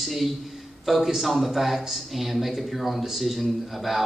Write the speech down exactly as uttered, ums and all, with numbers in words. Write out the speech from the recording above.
See, focus on the facts and make up your own decision about.